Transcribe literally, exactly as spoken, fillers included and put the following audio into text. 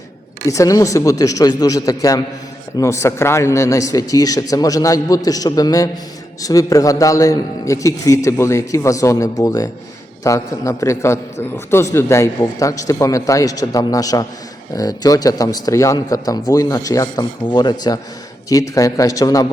І це не мусить бути щось дуже таке, ну, сакральне, найсвятіше. Це може навіть бути, щоб ми собі пригадали, які квіти були, які вазони були. Так, наприклад, хто з людей був, так? Чи ти пам'ятаєш, що там наша е, тьотя, там стриянка, там вуйна, чи як там говориться, тітка якась, чи вона